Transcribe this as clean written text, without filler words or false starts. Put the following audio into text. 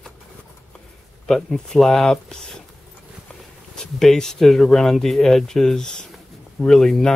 Button flaps. It's basted around the edges. Really nice.